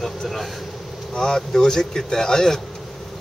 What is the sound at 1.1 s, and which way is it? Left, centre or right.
Speech, centre.